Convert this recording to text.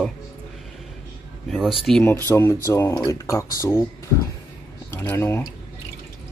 I go steam up some with cock soup. I don't know.